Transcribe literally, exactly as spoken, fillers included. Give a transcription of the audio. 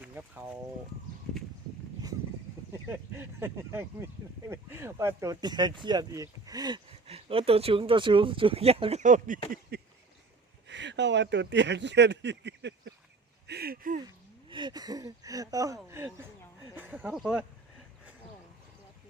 กินกับเขา ยังมีว่าตัวเตี้ยเครียดอีก โอ้ตัวสูงตัวสูงสูงยาวเขาดี เอาว่าตัวเตี้ยเครียดอีก เอา เอาว่า